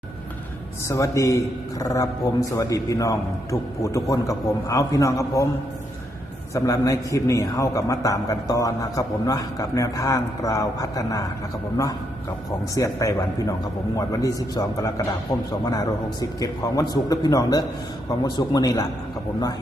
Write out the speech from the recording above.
สวัสดีครับผม สวัสดีพี่น้องทุกผู้ทุกคนครับผม เอาพี่น้องครับผม สำหรับในคลิปนี้เฮากับมาตามกันต่อนะครับผมเนาะ กับแนวทางลาวพัฒนานะครับผมเนาะ กับของเซียนไต้หวันพี่น้องครับผม งวดวันที่ 12 กรกฎาคม 2567 ของวันศุกร์เด้อพี่น้องเด้อ ของวันศุกร์มื้อนี้ล่ะครับผมเนาะ